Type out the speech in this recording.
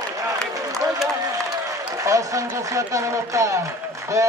Olsen jersey 8 minuta.